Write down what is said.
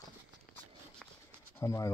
I might.